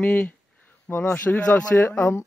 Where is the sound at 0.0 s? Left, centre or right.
Centre.